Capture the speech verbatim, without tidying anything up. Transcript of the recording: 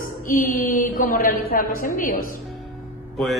Y cómo realizar los envíos. Pues